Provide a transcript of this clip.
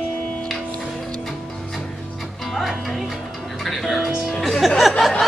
All right, ready? You're pretty nervous.